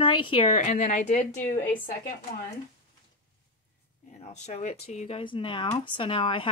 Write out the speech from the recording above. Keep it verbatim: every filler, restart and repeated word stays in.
Right here, and then I did do a second one, and I'll show it to you guys now. So now I have